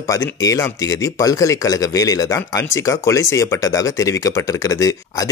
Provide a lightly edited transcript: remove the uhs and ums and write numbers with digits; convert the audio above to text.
17ஆம் தேதி பல்கலைக்கழக வேலையில தான் ஹன்சிகா கொலை செய்யப்பட்டதாக தெரிவிக்கப்பட்டிருக்கிறது. அதே